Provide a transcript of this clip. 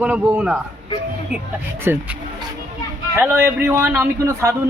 কোনো বউ না। হ্যালো এভরিওয়ান, আমি কোনো সাধু।